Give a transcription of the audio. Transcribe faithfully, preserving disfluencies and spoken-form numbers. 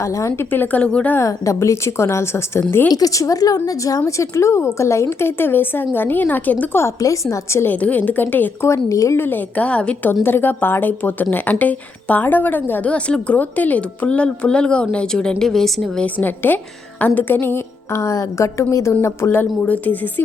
అలాంటి పిలకలు కూడా డబ్బులు ఇచ్చి కొనాల్సి వస్తుంది. ఇక చివరిలో ఉన్న జామ చెట్లు ఒక లైన్కి అయితే వేసాం, కానీ నాకెందుకో ఆ ప్లేస్ నచ్చలేదు. ఎందుకంటే ఎక్కువ నీళ్లు లేక అవి తొందరగా పాడైపోతున్నాయి. అంటే పాడవడం కాదు, అసలు గ్రోతే లేదు, పుల్లలు పుల్లలుగా ఉన్నాయి చూడండి, వేసిన వేసినట్టే. అందుకని ఆ గట్టు మీద ఉన్న పుల్లలు మూడు తీసేసి.